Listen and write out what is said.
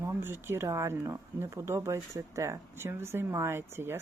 Вам в житті реально не подобається те, чим ви займаєтеся, як.